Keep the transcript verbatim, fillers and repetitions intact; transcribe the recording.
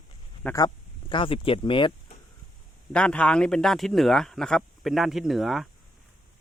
นะครับ เก้าสิบเจ็ด เมตร ด้านทางนี้เป็นด้านทิศเหนือนะครับ เป็นด้านทิศเหนือ